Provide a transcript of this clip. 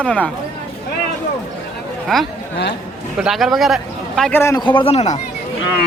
না। হ্যাঁ হ্যাঁ, তো ঢাকার বাগার পাইকার এনে খবর জানে না।